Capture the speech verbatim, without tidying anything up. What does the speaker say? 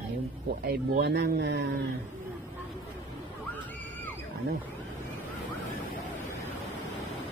Ngayon po ay buwan ng uh, ano?